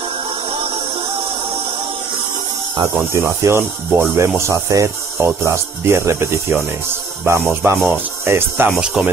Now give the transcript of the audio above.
A continuación volvemos a hacer otras 10 repeticiones. Vamos, vamos, estamos comenzando.